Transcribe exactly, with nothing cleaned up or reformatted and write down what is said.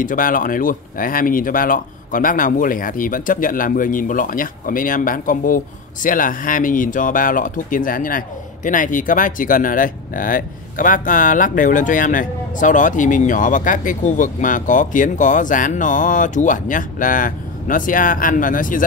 Cho ba lọ này luôn. Đấy, hai mươi nghìn cho ba lọ. Còn bác nào mua lẻ thì vẫn chấp nhận là mười nghìn một lọ nhá. Còn bên em bán combo sẽ là hai mươi nghìn cho ba lọ thuốc kiến gián như này. Cái này thì các bác chỉ cần ở đây. Đấy, các bác à, lắc đều lên cho em này. Sau đó thì mình nhỏ vào các cái khu vực mà có kiến có gián nó trú ẩn nhá, là nó sẽ ăn và nó sẽ dẫn.